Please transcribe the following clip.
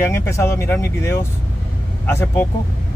Han empezado a mirar mis videos hace poco.